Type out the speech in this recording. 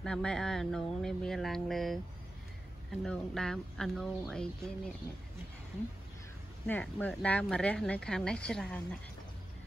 ដើម្បីឲ្យអានងនេះវាឡើងលើអានងដើមអានងអីគេនេះនេះមើលដើមម្រះនៅខាងនេះច្រើនណាស់។